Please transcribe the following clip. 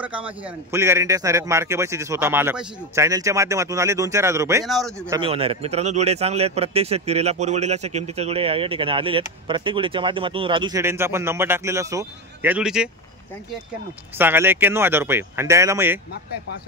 कामाची guarantee. Full guarantee असणार आहेत. मार्के बशीचे स्वतः मालक. पैसे देऊ. चॅनलच्या माध्यमातून आले, 2-4 हजार रुपये बेनावर देऊ. कमी होणार आहेत. मित्रांनो, जोडे चांगले आहेत. प्रत्येक शेतकरीला परवडेल अशा किमतीच्या जोडे या ठिकाणी आलेले आहेत. प्रत्येक जोडीच्या माध्यमातून राजू शेडे यांचा आपण नंबर टाकलेला असतो. या जोडीचे? त्यांचे 91. सांगायला 91,000 रुपये आणि द्यायला मग हे? मागताय.